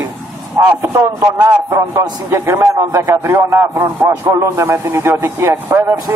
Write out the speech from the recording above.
Αυτών των άρθρων, των συγκεκριμένων 13 άρθρων που ασχολούνται με την ιδιωτική εκπαίδευση.